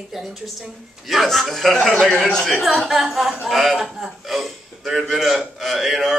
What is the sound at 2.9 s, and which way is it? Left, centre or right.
Speech, centre.